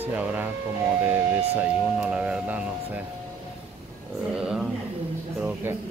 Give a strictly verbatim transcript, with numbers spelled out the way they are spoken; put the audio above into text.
Si habrá como de desayuno, la verdad, no sé. Uh, creo que.